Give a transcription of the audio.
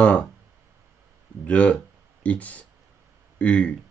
1, 2, X, U.